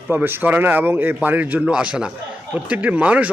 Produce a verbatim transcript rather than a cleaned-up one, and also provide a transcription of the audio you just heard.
প্রবেশ করে না এবং এই পানির জন্য আসে না। প্রত্যেকটি মানুষ।